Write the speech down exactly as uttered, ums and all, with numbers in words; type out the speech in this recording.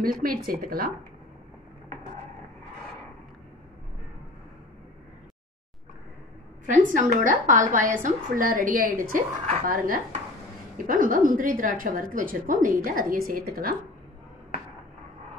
Milk mat சேர்த்துக்கலாம். Friends, நம்மளோட பால் பாயாசம் ஃபுல்லாக ரெடி ஆகிடுச்சு. இப்போ பாருங்கள், இப்போ நம்ம முந்திரி திராட்சை வறுத்து வச்சுருக்கோம் நெய்யில், அதையே சேர்த்துக்கலாம்.